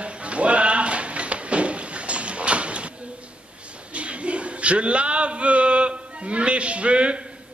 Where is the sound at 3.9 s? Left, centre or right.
Right.